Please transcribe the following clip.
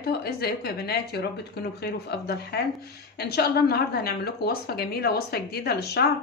ازيكم يا بنات؟ يا رب تكونوا بخير وفي أفضل حال. ان شاء الله النهارده هنعمل لكم وصفه جميلة، وصفه جديدة للشعر.